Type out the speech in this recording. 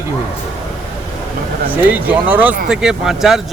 হয়েছে। সেই জনরোষ থেকে বাঁচার।